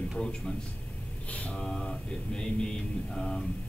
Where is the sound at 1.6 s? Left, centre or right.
Centre.